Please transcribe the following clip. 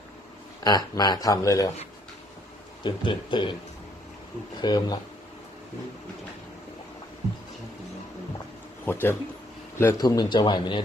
อ่ะ มาทำเลยเร็ว ตื่นตื่นตื่น เคิมละ โหจะ เลิกทุ่มหนึ่งจะไหวไหมเนี่ย